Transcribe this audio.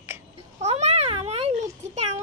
ও মা, আমার মিঠিটা।